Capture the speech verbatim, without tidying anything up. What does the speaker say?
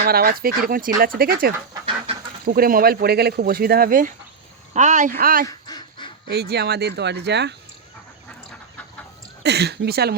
আমার আওয়াজ পেয়ে কীরকম চিল্লাচ্ছে দেখেছো? পুকুরে মোবাইল পড়ে গেলে খুব অসুবিধা হবে। আয় আয়। এই যে আমাদের দরজা, বিশাল।